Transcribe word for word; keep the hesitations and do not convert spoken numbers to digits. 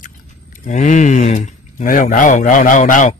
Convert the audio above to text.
Uhm, thấy không? Đã không? Đã không? Đã không? Đã không?